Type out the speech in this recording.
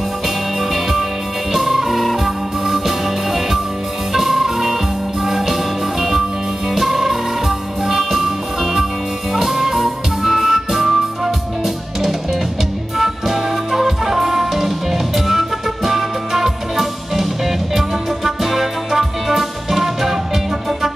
(no speech)